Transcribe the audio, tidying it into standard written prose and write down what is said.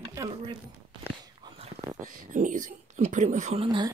I'm a rebel. I'm not a rebel. I'm putting my phone on that.